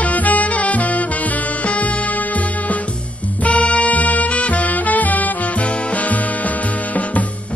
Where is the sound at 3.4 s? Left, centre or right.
Left.